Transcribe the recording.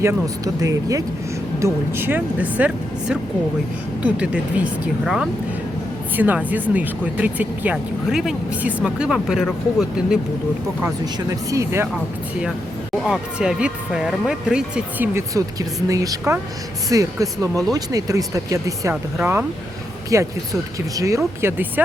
99, Дольче, десерт сирковий. Тут іде 200 грам. Ціна зі знижкою 35 гривень. Всі смаки вам перераховувати не буду. От показую, що на всі йде акція. Акція від ферми, 37% знижка, сир кисломолочний 350 грам, 5% жиру, 50.